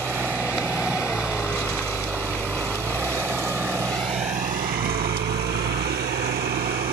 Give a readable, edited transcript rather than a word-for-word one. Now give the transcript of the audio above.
(no speech)